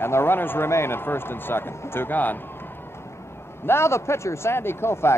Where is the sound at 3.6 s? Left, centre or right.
Left.